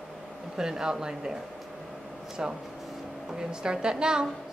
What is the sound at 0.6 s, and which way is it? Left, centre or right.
Speech, centre.